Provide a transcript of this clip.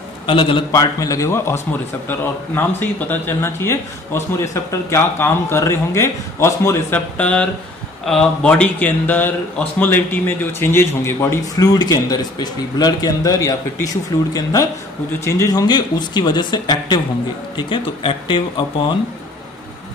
अलग अलग पार्ट में लगे हुआ ऑस्मोरिसेप्टर, और नाम से ही पता चलना चाहिए ऑस्मोरिसेप्टर क्या काम कर रहे होंगे। ऑस्मोरिसेप्टर बॉडी के अंदर ऑस्मोलैरिटी में जो चेंजेज होंगे बॉडी फ्लूइड के अंदर, स्पेशली ब्लड के अंदर या फिर टिश्यू फ्लूइड के अंदर, वो जो चेंजेज होंगे उसकी वजह से एक्टिव होंगे, ठीक है। तो एक्टिव अपॉन